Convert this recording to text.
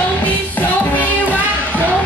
Show me, show me.